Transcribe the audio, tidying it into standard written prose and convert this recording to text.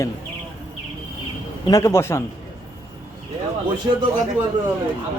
ইনাকে বসান। বসে তো খাতে পারবে না।